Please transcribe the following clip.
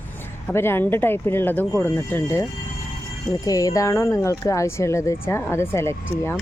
അപ്പോൾ രണ്ട് ടൈപ്പിലുള്ളതും കൊടുത്തിട്ടുണ്ട്. നിങ്ങൾക്ക് ഏതാണോ നിങ്ങൾക്ക് ആവശ്യമുള്ളത് വെച്ചാൽ അത് സെലക്ട് ചെയ്യാം.